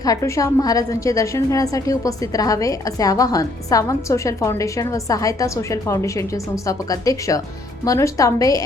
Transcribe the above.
खाटूश्याम महाराजांचे दर्शन घेण्यासाठी उपस्थित राहावे, असे आवाहन सावंत सोशल फाउंडेशन व सहायता सोशल फाउंडेशनचे संस्थापक अध्यक्ष मनोज तांबे.